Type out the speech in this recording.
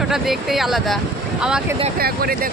ওটা দেখতেই আলাদা। আমাকে দেখো একবারে দেখো।